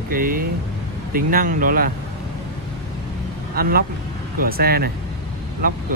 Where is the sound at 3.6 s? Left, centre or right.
Right.